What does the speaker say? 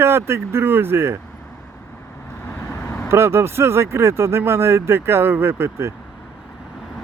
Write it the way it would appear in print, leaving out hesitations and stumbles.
Хрещатик, друзі. Правда, все закрито, нема навіть де кави випити.